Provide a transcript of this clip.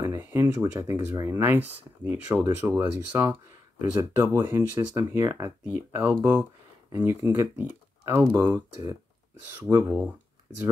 And a hinge, which I think is very nice. The shoulder swivel, as you saw. There's a double hinge system here at the elbow, and you can get the elbow to swivel. It's